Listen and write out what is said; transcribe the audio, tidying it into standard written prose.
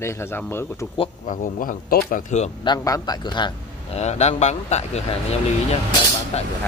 Đây là dao mới của Trung Quốc và gồm có hàng tốt và hàng thường, đang bán tại cửa hàng. Đang bán tại cửa hàng, anh em lưu ý nhá, đang bán tại cửa hàng.